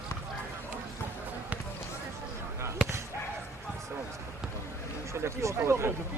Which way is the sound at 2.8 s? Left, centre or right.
Centre.